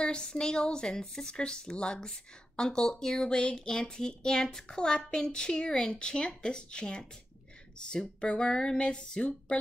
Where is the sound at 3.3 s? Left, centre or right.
Left.